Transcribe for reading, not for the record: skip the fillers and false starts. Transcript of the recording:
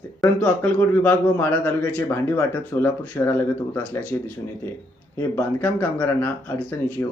परंतु अक्कलकोट विभाग व माढा तालुक्याचे भांडी वाटप सोलापूर शहरालगत होत असल्याचे दिसून येते. हे बांधकाम कामगारांना अडचणीचे.